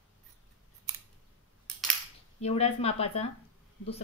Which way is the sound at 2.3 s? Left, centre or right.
Centre.